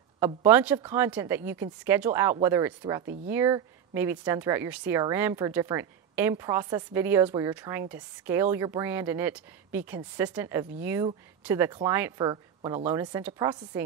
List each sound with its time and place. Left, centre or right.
0.5 s speech: centre